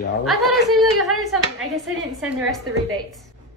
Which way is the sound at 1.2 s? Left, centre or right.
Centre.